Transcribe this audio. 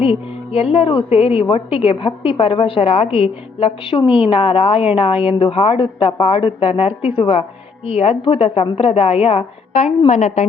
ಎಲ್ಲರೂ ಸೇರಿ ಒಟ್ಟಿಗೆ ಭಕ್ತಿ ಪರವಶರಾಗಿ ಲಕ್ಷ್ಮೀ ನಾರಾಯಣ ಎಂದು ಹಾಡುತ್ತಾ ಪಾಡುತ್ತಾ ನರ್ತಿಸುವ ಈ ಅದ್ಭುತ ಸಂಪ್ರದಾಯ ಕಣ್ಮನ.